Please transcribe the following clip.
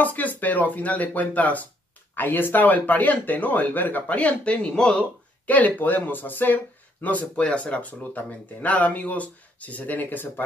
Vázquez, pero a final de cuentas ahí estaba el pariente, ¿no? El verga pariente, ni modo. ¿Qué le podemos hacer? No se puede hacer absolutamente nada, amigos. Si se tiene que separar.